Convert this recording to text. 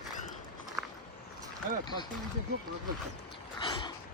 Evet, başka yiyecek yok mu arkadaşlar?